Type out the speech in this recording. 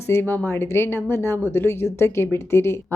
Cinema ಮಾಡಿದ್ರೆ ನಮ್ಮನ್ನ ಮೊದಲು ಯುದ್ಧಕ್ಕೆ ಬಿಡ್ತೀರಿ.